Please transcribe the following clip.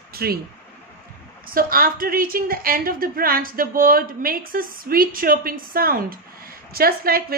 tree. So after reaching the end of the branch, the bird makes a sweet chirping sound, just like